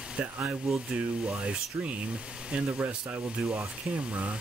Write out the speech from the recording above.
that I will do live stream, and the rest I will do off camera.